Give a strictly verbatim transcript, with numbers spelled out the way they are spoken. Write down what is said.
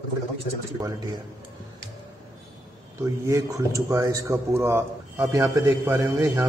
Quality है। तो ये खुल चुका है इसका पूरा, आप यहाँ पे देख पा रहे होंगे। यहाँ।